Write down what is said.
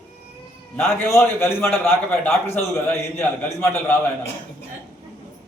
నాకేమో ఇక గలీజ్ మాటలు రాకపోయా, డాక్టర్ చదువు కదా, ఏం చేయాలి, గలీజ్ మాటలు రావా నాకు.